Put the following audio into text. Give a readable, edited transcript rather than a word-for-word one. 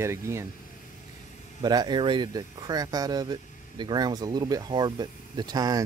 Yet again. But I aerated the crap out of it. The ground was a little bit hard, but the tines.